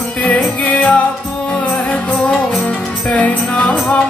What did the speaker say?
लूटेंगे आप अहदो पैना।